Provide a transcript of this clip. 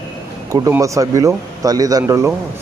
కుటుంబ సభ్యులు, తల్లిదండ్రులు.